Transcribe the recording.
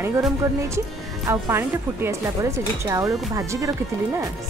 ଗରମ କରିନେଇଛି। ଆଉ ପାଣିଟା ଫୁଟି ଆସିଲା ପରେ ସେ ଯେଉଁ ଚାଉଳକୁ ଭାଜିକି ରଖିଥିଲି ନା।